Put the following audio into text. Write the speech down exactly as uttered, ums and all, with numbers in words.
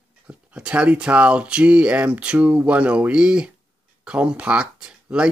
A Teletal G M two one oh E compact light.